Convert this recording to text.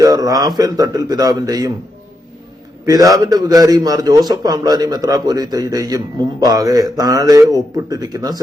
റാഫേൽ തട്ടിൽ പിതാവിന്റെയും പിതാവിന്റെ വികാരി മാർ ജോസഫ് പാംപ്ലാനി മെത്രാപ്പൊലീത്തയുടെയും മുമ്പാകെ താഴെ ഒപ്പിട്ടിരിക്കുന്ന.